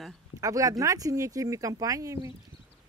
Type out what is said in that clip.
А вы адна ці нейкімі кампаніямі?